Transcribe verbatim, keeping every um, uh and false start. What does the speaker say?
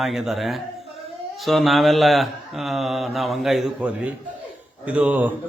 ಆಗಿದ್ದಾರೆ. ಸೊ ನಾವೆಲ್ಲ ನಾವು ಹಂಗೆ ಇದಕ್ಕೆ ಹೋದ್ವಿ. ಇದು.